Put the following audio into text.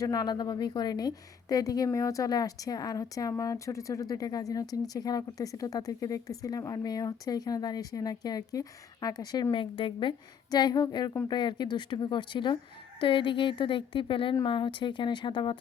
জন্য আলাদাভাবেই করে নিই। তো এদিকে মেয়েও চলে আসছে, আর হচ্ছে আমার ছোট ছোট দুইটা কাজিন হচ্ছে নিচে খেলা করতেছিল, তাদেরকে দেখতেছিলাম। আর মেয়ে হচ্ছে এখানে দাঁড়িয়ে সে নাকি আর কি আকাশের মেঘ দেখবে। যাই হোক, এরকমটাই আর কি দুষ্টুমি করছিল। তো এদিকেই তো দেখতেই পেলেন মা হচ্ছে এখানে সাদা।